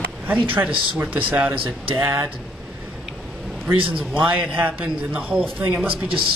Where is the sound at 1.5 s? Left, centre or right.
Right.